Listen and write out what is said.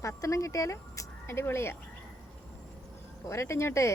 10 എണ്ണം കിട്ടിയാലും അടിപൊളിയാ. പോരട്ടെ ഇങ്ങോട്ട്.